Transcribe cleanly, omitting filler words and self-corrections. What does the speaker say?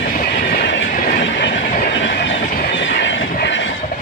(no speech)